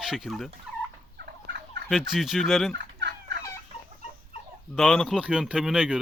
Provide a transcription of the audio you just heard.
Şekilde ve civcivlerin dağınıklık yöntemine göre.